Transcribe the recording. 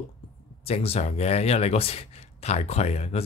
正常嘅，因為你嗰時太貴啊，嗰時。